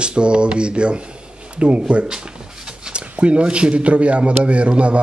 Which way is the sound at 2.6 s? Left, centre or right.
Centre.